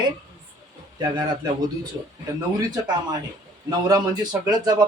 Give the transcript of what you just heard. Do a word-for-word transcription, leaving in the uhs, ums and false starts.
त्या घरातल्या वधूचं, त्या नवरीचं काम आहे. नवरा म्हणजे सगळंच जबाब.